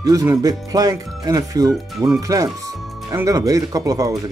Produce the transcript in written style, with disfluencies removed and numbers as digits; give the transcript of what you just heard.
Using a big plank and a few wooden clamps. I'm gonna wait a couple of hours again.